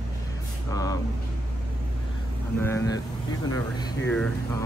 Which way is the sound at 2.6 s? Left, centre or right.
Centre.